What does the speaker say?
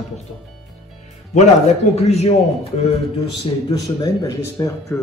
Important. Voilà la conclusion de ces 2 semaines. J'espère que